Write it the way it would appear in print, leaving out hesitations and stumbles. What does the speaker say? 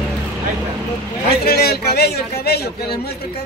Muéstrele el cabello, que les muestre el cabello.